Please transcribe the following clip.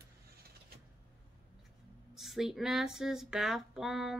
Sleep Masses, Bath Bomb.